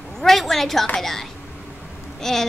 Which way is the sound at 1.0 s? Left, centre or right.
Centre.